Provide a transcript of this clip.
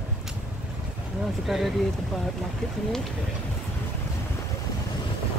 Nah, kita ada di tempat market sini.